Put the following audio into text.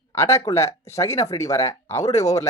அட்டாக்குள்ள ஷஹீன் அஃப்ரிடி வர அவருடைய ஓவர்ல